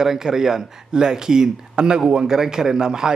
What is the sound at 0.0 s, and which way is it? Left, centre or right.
Speech, centre.